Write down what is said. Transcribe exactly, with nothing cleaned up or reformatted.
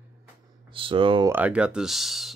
So I got this.